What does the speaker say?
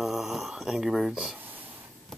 Angry Birds.